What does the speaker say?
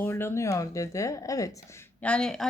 Zorlanıyor dedi. Evet. Yani.